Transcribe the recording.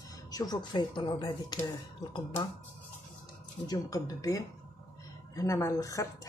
شوفوا كيف يطلعوا بهذيك القبة، يجوا مقببين هنا مع الآخر.